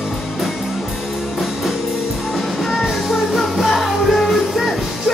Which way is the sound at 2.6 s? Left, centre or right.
Centre.